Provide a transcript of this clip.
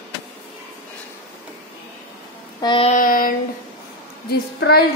And this price.